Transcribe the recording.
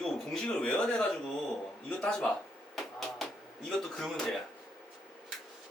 이거 공식을 외워야 돼가지고 이것도 하지 마. 아. 이것도 그 문제야.